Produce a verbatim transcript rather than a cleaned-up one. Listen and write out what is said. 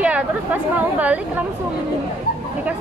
Ya, terus pas mau balik langsung dikasih.